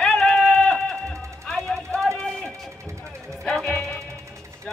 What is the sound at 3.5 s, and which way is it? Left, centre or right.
Music, centre.